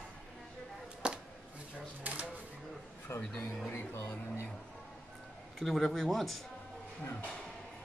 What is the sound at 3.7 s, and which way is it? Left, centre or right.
Music, left.